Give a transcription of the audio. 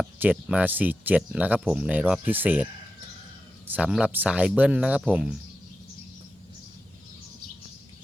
7 มา 47 นะครับผมในรอบพิเศษ สำหรับสายเบิ้ลนะครับผม